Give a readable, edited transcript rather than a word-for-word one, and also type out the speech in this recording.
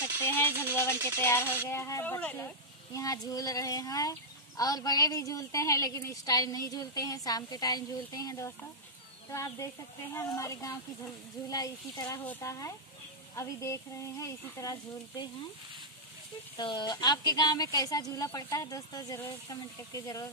सकते हैं झलुआ बन के तैयार हो गया है। बच्चे यहाँ झूल रहे हैं और बड़े भी झूलते हैं, लेकिन इस टाइम नहीं झूलते हैं, शाम के टाइम झूलते हैं दोस्तों। तो आप देख सकते हैं हमारे गांव की झूला इसी तरह होता है। अभी देख रहे हैं इसी तरह झूलते हैं। तो आपके गांव में कैसा झूला पड़ता है दोस्तों, जरूर कमेंट करके जरूर।